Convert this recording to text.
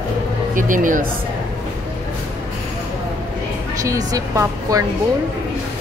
Kiddie meals. Cheesy popcorn bowl.